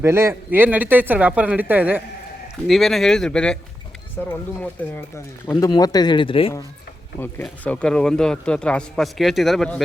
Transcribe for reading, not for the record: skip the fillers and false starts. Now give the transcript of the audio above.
ಬೆಲೆ ಏನು ನಡೀತಾ ಇದೆ ಸರ್? ವ್ಯಾಪಾರ ನಡೀತಾ ಇದೆ. ನೀವೇನೋ ಹೇಳಿದ್ರಿ ಬೆಲೆ. ಸರ್, 1.35 ಹೇಳ್ತಾ ಇದೀವಿ. 1.35 ಹೇಳಿದ್ರಿ. ಓಕೆ, ಸೌಕರ್ 1.10 ಹತ್ರ ಆಸ್ಪಾಸ್ ಕೇಳ್ತಿದ್ದಾರೆ, ಬಟ್.